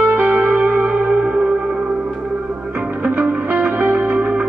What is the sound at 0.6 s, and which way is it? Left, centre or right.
Music, centre.